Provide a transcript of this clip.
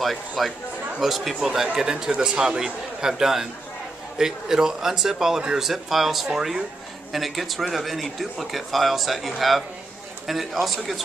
Like most people that get into this hobby have done. It'll unzip all of your zip files for you, and it gets rid of any duplicate files that you have, and it also gets